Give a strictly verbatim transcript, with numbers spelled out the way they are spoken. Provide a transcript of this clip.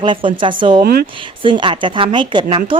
และฝนสะสม ซึ่งอาจจะทำให้เกิดน้ำท่วม